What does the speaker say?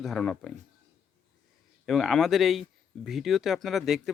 ধারণা পাই। এবং আমাদের এই ভিডিওতে আপনারা দেখতে